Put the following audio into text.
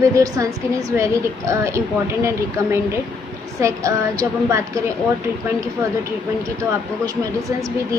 With it sunscreen is very important and recommended. जब हम बात करें और ट्रीटमेंट की, फर्दर ट्रीटमेंट की, तो आपको कुछ मेडिसिन भी दी।